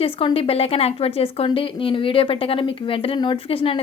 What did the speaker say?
చేసుకోండి, bell icon activate చేసుకోండి. నేను వీడియో పెట్టగానే మీకు వెంటనే నోటిఫికేషన్ అనేది.